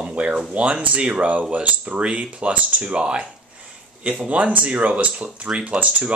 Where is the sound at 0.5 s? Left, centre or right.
Right.